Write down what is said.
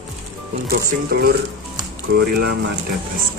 Unboxing telur gorila Madagaskar.